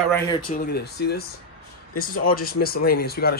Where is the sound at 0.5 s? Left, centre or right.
Left.